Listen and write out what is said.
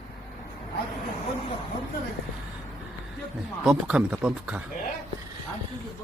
네, 범프카입니다. 범프카.